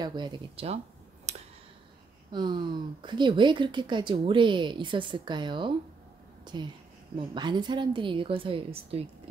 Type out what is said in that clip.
해야 되겠죠. 그게 왜 그렇게까지 오래 있었을까요? 뭐 많은 사람들이 읽어서일 수도.